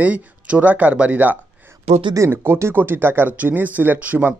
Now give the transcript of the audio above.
নেই চোরা কারবারিরা। প্রতিদিন কোটি কোটি টাকার চিনি সিলেট সীমান্ত।